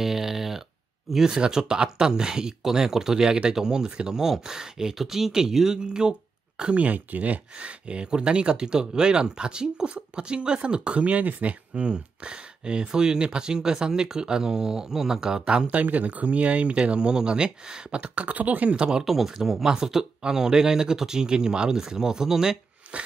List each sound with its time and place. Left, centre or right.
0.0 s a sound: centre
1.1 s speech: centre; by 11.5 s right
11.7 s speech: centre
15.7 s speech: right
18.7 s speech: centre
22.8 s a sound: right